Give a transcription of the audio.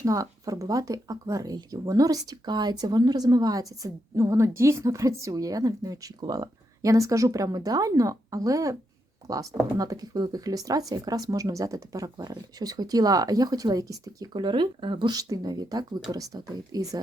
Фарбувати акварелью. Воно розтікається, воно розмивається. Це, ну, воно дійсно працює, я навіть не очікувала. Я не скажу прям ідеально, але класно. На таких великих ілюстраціях якраз можна взяти тепер акварель. Щось хотіла, я хотіла якісь такі кольори бурштинові, так, використати із